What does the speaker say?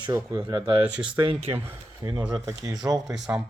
Бачок виглядає чистеньким, він уже такий жовтий сам.